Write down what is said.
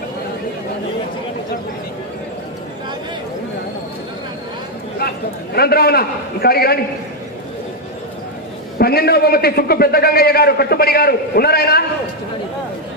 అనంతరావునా ఈ కాడికి రండి. 12వ బహుమతి సుక్కు పెద్ద గంగయ్య గారు కట్టుబడి గారు ఉన్నారాయన?